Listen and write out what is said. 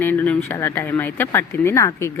12 నిమిషాల టైం అయితే పట్టింది నాకు ఈ.